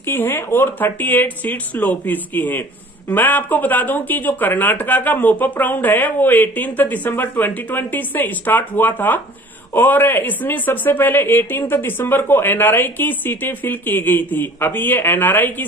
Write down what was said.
की हैं और 38 सीट्स लो फीस की हैं। मैं आपको बता दूं कि जो कर्नाटका का mop up round है वो 18 दिसंबर 2020 से स्टार्ट हुआ था और इसमें सबसे पहले 18 दिसंबर को एनआरआई की सीटें फिल की गई थी। अभी ये एनआरआई की